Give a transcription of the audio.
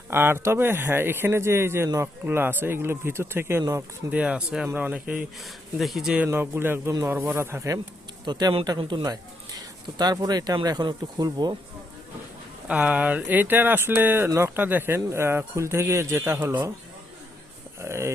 আর তবে হ্যাঁ, এখানে যে এই যে নখগুলো আছে এগুলো ভিতর থেকে নখ দেওয়া আছে। আমরা অনেকেই দেখি যে নখগুলো একদম নড়বড়া থাকে, তো তেমনটা কিন্তু নয়। তো তারপরে এটা আমরা এখন একটু খুলবো। আর এইটার আসলে নখটা দেখেন, খুলতে গিয়ে যেটা হলো,